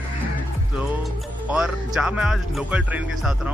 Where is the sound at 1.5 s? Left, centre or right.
Centre.